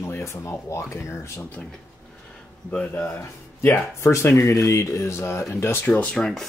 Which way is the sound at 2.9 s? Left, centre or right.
Left.